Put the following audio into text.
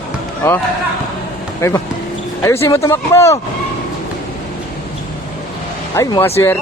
Oh. Ay, ayusin mo tumakbo. Ay, mga swerte.